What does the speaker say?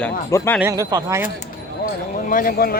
รถมาแล้วยัง รถฟอร์ดไทยยัง โอ้ย ยังบ่มา ยังบ่มา